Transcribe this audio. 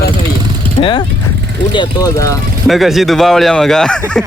હે? ઉડે તો જ આ. નકર સીધું બાવળિયામાં ગા.